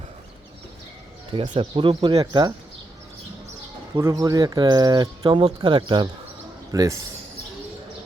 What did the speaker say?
ঠিক আছে, পুরোপুরি একটা চমৎকার একটা প্লেস।